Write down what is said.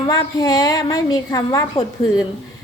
ว่าแพ้ไม่มีคำว่าผดผื่น